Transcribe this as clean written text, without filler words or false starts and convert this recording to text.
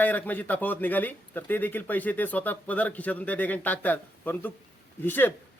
काही रकमेची तफावत निघाली तर ते देखील पैसे ते स्वतः पदर खिशातून त्या ठिकाणी टाकतात, परंतु हिशेब.